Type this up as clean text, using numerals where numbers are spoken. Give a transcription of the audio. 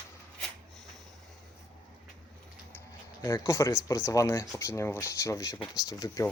Kufer jest porysowany, poprzedniemu właścicielowi się po prostu wypiął.